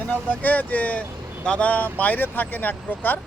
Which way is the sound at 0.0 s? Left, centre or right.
Left.